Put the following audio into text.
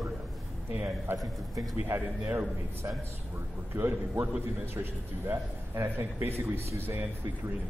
And I think the things we had in there made sense, were good, and we worked with the administration to do that. And I think basically Suzanne Fleet Green and